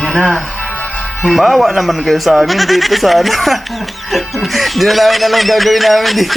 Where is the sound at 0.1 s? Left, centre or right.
Centre.